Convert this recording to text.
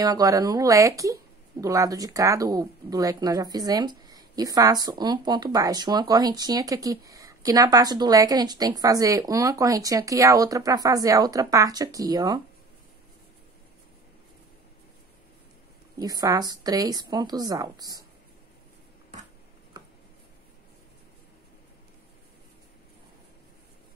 Agora no leque, do lado de cá, do leque que nós já fizemos, e faço um ponto baixo, uma correntinha que aqui na parte do leque a gente tem que fazer uma correntinha aqui e a outra pra fazer a outra parte aqui, ó. E faço 3 pontos altos.